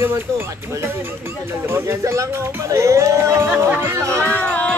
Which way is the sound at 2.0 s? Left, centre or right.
Right.